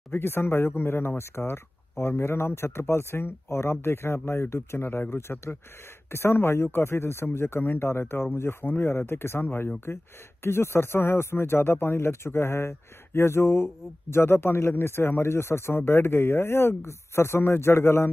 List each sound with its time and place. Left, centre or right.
0.1 s speech: left